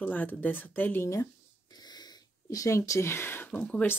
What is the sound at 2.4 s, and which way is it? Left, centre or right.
Speech, left.